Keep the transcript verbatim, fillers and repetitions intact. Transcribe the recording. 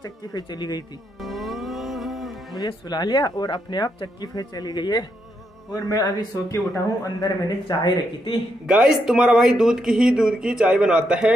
चक्की पे चली गई थी, मुझे सुला लिया और अपने आप चक्की पे चली गई है। और मैं अभी सो के उठा हूँ, अंदर मैंने चाय रखी थी। गाइस तुम्हारा भाई दूध की ही दूध की चाय बनाता है।